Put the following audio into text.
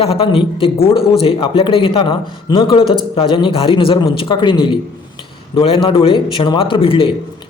हातांनी ते गोड ओझे आपल्याकडे घेताना नकळतच राजांनी घारी नजर मंचकाकडे नेली. डोळ्यांना डोळे क्षणमात्र भिडले.